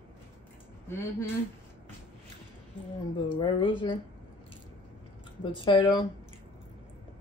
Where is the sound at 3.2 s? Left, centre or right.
Centre.